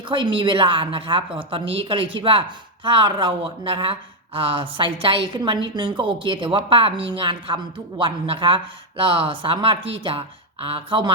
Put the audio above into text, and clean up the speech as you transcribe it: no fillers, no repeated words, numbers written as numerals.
ค่อยมีเวลานะคะแต่ตอนนี้ก็เลยคิดว่าถ้าเรานะคะ ใส่ใจขึ้นมานิดนึงก็โอเค แต่ว่าป้ามีงานทำทุกวันนะคะเราสามารถที่จะเข้ามา